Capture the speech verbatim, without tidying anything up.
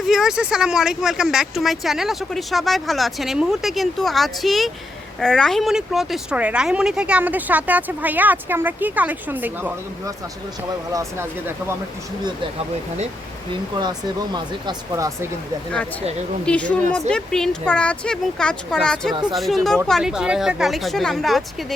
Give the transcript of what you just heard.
Viewers, আসসালামু আলাইকুম, welcome back to my channel. আশা করি সবাই ভালো আছেন। এই মুহূর্তে কিন্তু আছি রাহিমণি ক্লথ স্টোরে। রাহিমণি থেকে আমাদের সাথে আছে ভাইয়া। আজকে আমরা কি কালেকশন দেখব? আসসালামু আলাইকুম ভিউয়ার্স, আশা করি সবাই ভালো আছেন। আজকে দেখাবো আমরা টিস্যুর ভিতরে দেখাবো। এখানে প্রিন্ট করা আছে এবং মাঝে কাজ করা আছে কিন্তু দেখেন। আচ্ছা, এক এক রকম design আছে। টিস্যুর মধ্যে প্রিন্ট করা আছে এবং কাজ করা আছে। খুব আর এটা সুন্দর কোয়ালিটির বড় থাকবে, আড়াই একটা হাত বড় থাকবে কালেকশন আমরা কিন্তু। আজকে।